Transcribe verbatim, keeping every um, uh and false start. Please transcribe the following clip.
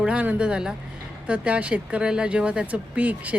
एवढा आनंद झाला. तर त्या शेतकऱ्याला जेव्हा त्याचं पीक शेत.